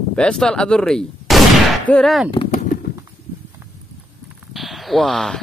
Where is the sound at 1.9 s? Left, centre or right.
Left.